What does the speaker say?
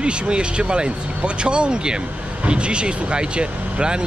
Byliśmy jeszcze w Walencji pociągiem i dzisiaj, słuchajcie, plan